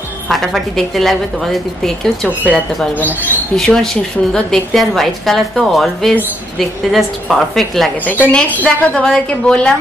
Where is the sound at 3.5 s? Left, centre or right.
Centre.